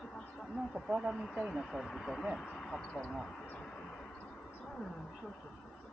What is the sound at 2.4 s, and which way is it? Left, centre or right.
Speech, centre.